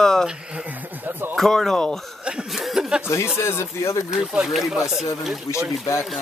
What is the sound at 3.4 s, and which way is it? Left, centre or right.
Speech, left.